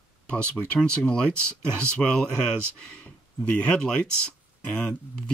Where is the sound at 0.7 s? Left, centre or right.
Centre.